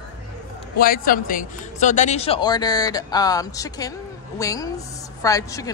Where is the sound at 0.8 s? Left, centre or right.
Left.